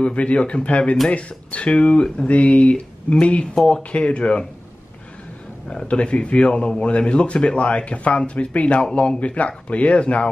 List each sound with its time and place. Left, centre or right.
0.0 s a man's voice: left
5.7 s a man's voice: left